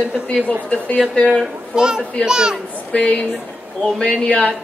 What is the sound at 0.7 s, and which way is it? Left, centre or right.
Speech, left.